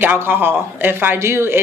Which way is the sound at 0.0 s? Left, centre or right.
Right.